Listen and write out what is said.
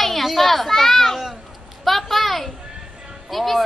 Fala. Papai.